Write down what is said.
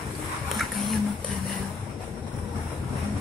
Porque yo no te veo.